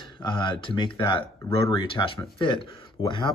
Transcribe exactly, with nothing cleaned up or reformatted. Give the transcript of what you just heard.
uh, to make that rotary attachment fit. What happened